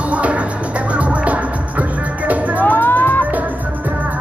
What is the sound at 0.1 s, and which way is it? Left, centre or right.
Music, right.